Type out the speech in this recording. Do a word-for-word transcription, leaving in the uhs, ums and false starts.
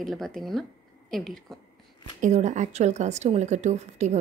சைடில் பார்த்தீங்கன்னா எப்படி இருக்கும். இதோட ஆக்சுவல் காஸ்ட்டு உங்களுக்கு டூ ஃபிஃப்டி வரும்.